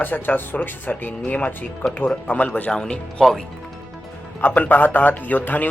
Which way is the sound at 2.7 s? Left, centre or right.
Centre.